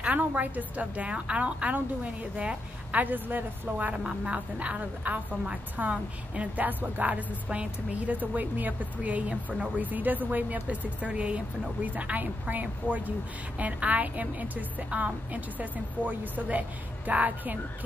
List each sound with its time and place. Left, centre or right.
0.0 s a woman's voice: right